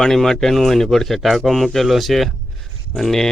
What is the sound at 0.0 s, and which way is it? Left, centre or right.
A man's voice, centre.